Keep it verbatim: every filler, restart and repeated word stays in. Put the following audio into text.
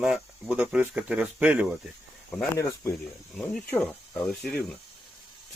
Вона буде прискати, розпилювати. Вона не розпилює. Ну нічого, але все рівно.